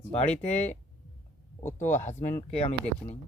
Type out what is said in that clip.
বাড়িতে ও তো হাজব্যান্ডকে আমি দেখিনি।